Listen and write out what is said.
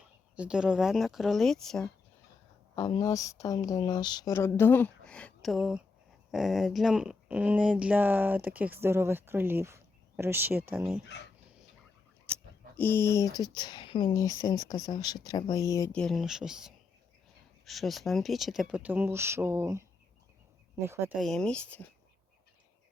Здоровенна кролиця, а в нас там, де наш роддом, то не для таких здорових кролів розчитаний. І тут мені син сказав, що треба їй віддільно щось лампічити, тому що не вистачає місця.